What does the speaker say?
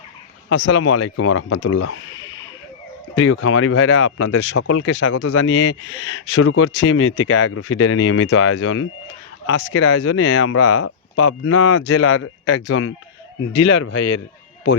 আসসালামু আলাইকুম রহমতুল্লাহ। প্রিয় খামারি ভাইরা, আপনাদের সকলকে স্বাগত জানিয়ে শুরু করছি মৃত্তিকা অ্যাগ্রোফিডের নিয়মিত আয়োজন। আজকের আয়োজনে আমরা পাবনা জেলার একজন ডিলার ভাইয়ের।